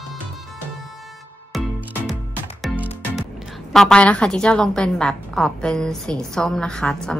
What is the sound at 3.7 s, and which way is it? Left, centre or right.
A woman's voice, centre.